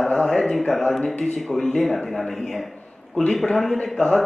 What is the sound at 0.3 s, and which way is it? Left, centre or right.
Speech, centre.